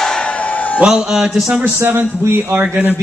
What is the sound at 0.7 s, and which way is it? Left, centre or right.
Speech, centre.